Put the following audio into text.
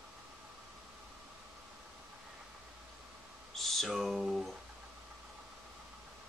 So.